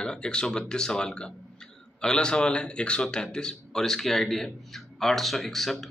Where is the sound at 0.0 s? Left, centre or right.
Centre.